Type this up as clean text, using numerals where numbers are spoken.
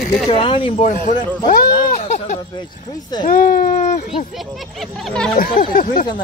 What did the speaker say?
Get your ironing board and put it fucking iron that son of a bitch. Crease it. Crease it. Nice fucking crease on.